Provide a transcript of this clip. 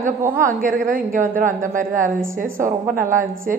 அங்கே போக அங்கே இருக்கிறது இங்கே வந்துடும், அந்த மாதிரி தான் இருந்துச்சு. ஸோ ரொம்ப நல்லா இருந்துச்சு.